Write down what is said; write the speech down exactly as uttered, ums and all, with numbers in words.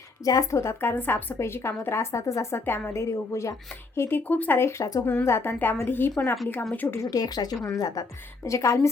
जास्त होतात, कारण साफसफाईची कामं तर असतातच असतात, त्यामध्ये देवपूजा हे ते खूप सारे एक्स्ट्राचं होऊन जातं आणि त्यामध्ये ही पण आपली कामं छोटी छोटी एक्स्ट्राची होऊन जातात. म्हणजे काल मी.